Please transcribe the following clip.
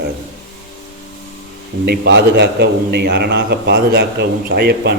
உன்னை பாதுகாக்க, உன்னை அரணாக பாதுகாக்க உன் சாயப்பா.